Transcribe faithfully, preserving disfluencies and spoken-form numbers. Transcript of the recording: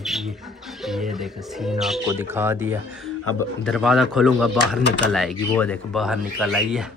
ये ये देखो सीन आपको दिखा दिया। अब दरवाज़ा खोलूँगा बाहर निकल आएगी, वो देखो बाहर निकल आई है।